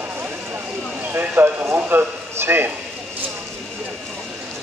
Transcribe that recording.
Steht Seite 110.